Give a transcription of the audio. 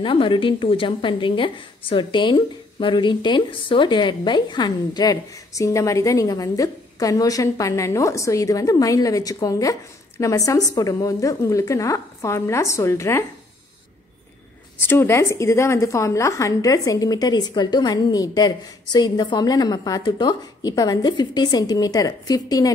மறுபடியும் 2 ஜம்ப் பண்ணுறீங்க. ஸோ 10 மறுபடியும் 10, so divide by 100. So இந்த மாதிரி தான் நீங்கள் வந்து கன்வர்ஷன் பண்ணணும். ஸோ இது வந்து மைண்டில் வச்சுக்கோங்க. நம்ம சம்ஸ் போடும்போது உங்களுக்கு நான் ஃபார்முலா சொல்கிறேன். ஸ்டூடெண்ட்ஸ், இதுதான் வந்து formula 100 centimetre is equal to 1 metre. So இந்த ஃபார்முலா நம்ம பார்த்துட்டோம். இப்போ வந்து 50 சென்டிமீட்டர், 15.